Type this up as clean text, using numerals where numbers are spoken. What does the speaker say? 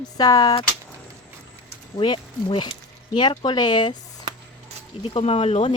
Sa Miyerkules, idi koma Lunes.